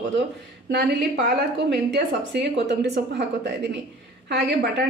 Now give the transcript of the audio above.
ನಾನಿಲ್ಲಿ ಪಾಲಕು, ಮೆಂತ್ಯ, ಸಬ್ಸಿಗೆ, ಕೊತ್ತಂಬರಿ ಸೊಪ್ಪು ಹಾಕೋತಾ ಇದ್ದೀನಿ. ಹಾಗೆ ಬಟಾಣಿ.